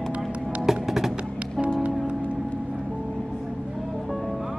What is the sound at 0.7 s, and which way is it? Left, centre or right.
Music, centre.